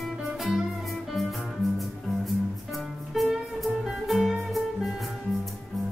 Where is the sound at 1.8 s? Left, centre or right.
Centre.